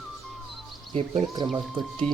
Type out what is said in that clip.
Paper क्रमांक 3.